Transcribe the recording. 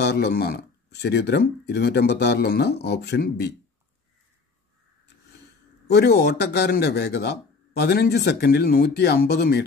1. ശരിയുത്തരം 256-1, option B. ഒരു ഓട്ടക്കാരന്റെ വേഗത 15 സെക്കൻഡിൽ 150 മീറ്റർ.